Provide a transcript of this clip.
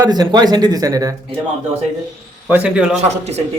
দিছেন কয় সেন্টি দিছেন এটা? এটা মাপ দেওয়া আছে এই যে। কয় সেন্টি হলো? 67 সেন্টি।